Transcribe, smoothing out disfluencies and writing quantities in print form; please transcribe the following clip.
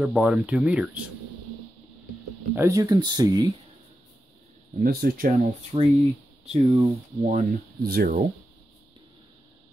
Their bottom 2 meters. As you can see, and this is channel 3210.